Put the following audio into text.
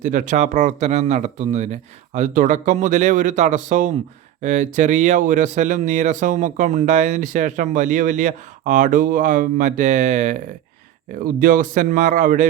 രക്ഷാപ്രവർത്തനം നടത്തുന്നതിന്. അത് തുടക്കം മുതലേ ഒരു തടസ്സവും ചെറിയ ഉരസലും നീരസവുമൊക്കെ ഉണ്ടായതിന് ശേഷം വലിയ വലിയ മറ്റേ ഉദ്യോഗസ്ഥന്മാർ അവിടെ.